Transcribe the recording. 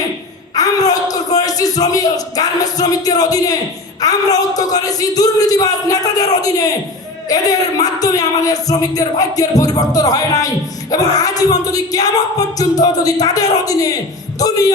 আমরা ঐক্য করেছি শ্রমিক গার্মেন্টস শ্রমিকদের অধীনে, আমরা ঐক্য করেছি দুর্নীতিবাজ নেতাদের অধীনে। এদের মাধ্যমে আমাদের শ্রমিকদের ভাগ্যের পরিবর্তন হয় নাই এবং আজীবন যদি কিয়ামত পর্যন্ত যদি তাদের অধীনে দুনিয়া।